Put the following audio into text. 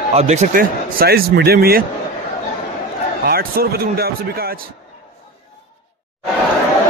आप देख सकते हैं साइज मीडियम ही है। 800 रुपये क्विंटल आपसे बिका आज।